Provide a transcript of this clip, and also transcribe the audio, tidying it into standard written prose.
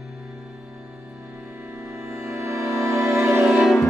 (no speech)